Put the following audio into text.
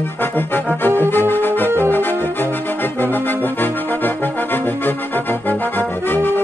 (no speech)